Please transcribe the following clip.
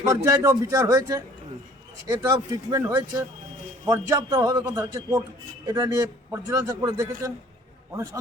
পর্যায়টাও বিচার হয়েছে, এটাও ট্রিটমেন্ট হয়েছে পর্যাপ্তভাবে। কথা হচ্ছে কোর্ট এটা নিয়ে পর্যালোচনা করে দেখেছেন, অনুসন্ধান।